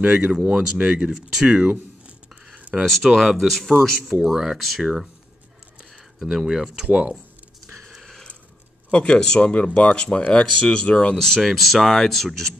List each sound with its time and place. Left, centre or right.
0.0 s speech: right
1.5 s a sound: right
2.8 s speech: centre
6.1 s speech: centre
6.4 s speech: centre
8.0 s a sound: centre
8.9 s speech: centre
11.1 s speech: centre